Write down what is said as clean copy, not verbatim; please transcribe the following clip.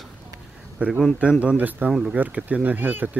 Pregunten dónde está un lugar que tiene este tipo.